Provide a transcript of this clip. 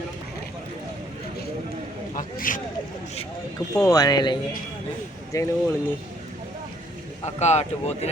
എനിക്ക് പോവാനല്ലേ ഇജ്ജങ്ങനെ പോണിഞ്ഞി? ആ കാട്ടുപോത്തിന്.